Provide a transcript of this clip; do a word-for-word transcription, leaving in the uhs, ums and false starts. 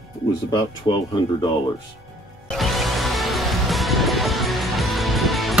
was about twelve hundred dollars.